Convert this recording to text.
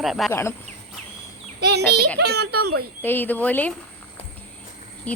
കാണും. ദേ, എന്റെ ഈ കൈ മൊത്തം പോയി. ദേ ഇതുപോലെയും.